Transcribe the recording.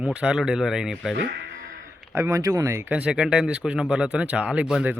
3 సార్లు డెలివరీ అయినాయి ఇప్పుడు. అవి మంచిగా ఉన్నాయి. కానీ సెకండ్ టైం తీసుకొచ్చిన బర్రెలతోనే చాలా ఇబ్బంది అవుతుంది.